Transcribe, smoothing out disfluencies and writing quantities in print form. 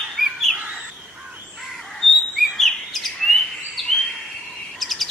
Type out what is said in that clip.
(no speech)